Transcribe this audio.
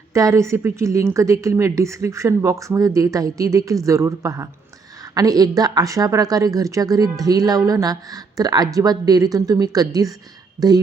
त्या रेसिपीची लिंक देखील मी डिस्क्रिप्शन बॉक्समध्ये देत आहे, ती देखील जरूर पहा. आणि एकदा अशा प्रकारे घरच्या घरी दही लावलं ना तर अजिबात डेअरीतून तुम्ही कधीच दही.